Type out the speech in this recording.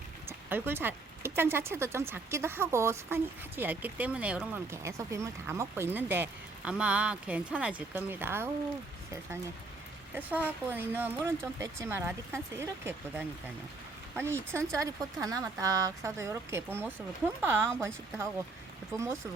자, 얼굴 입장 자체도 좀 작기도 하고 수관이 아주 얇기 때문에 이런 거는 계속 빗물 다 먹고 있는데 아마 괜찮아질 겁니다. 아우 세상에. 세수하고 있는 물은 좀 뺐지만 라디칸스 이렇게 예쁘다니까요. 아니 2,000짜리 포트 하나만 딱 사도 이렇게 예쁜 모습을 금방 번식도 하고 예쁜 모습을.